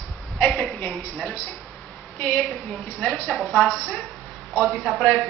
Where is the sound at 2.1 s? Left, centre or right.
Left.